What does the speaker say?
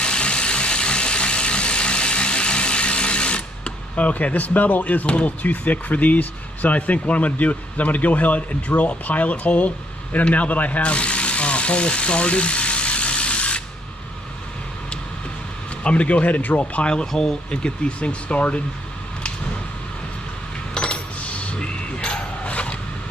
Okay, this metal is a little too thick for these, so I think what I'm going to do is I'm going to go ahead and drill a pilot hole. And now that I have a hole started, I'm going to go ahead and drill a pilot hole and get these things started. Let's see.